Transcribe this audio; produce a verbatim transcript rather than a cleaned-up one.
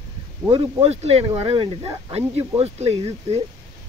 ஒரு போஸ்ட்டில் எனக்கு வர வேண்டியதை அஞ்சு போஸ்ட்டில் இழுத்து.